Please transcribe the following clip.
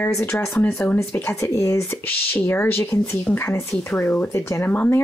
There's a dress on its own is because it is sheer. As you can see, you can kind of see through the denim on there.